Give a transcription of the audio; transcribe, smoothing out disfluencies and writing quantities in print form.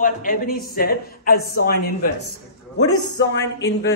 What Ebony said as sine inverse. What is sine inverse?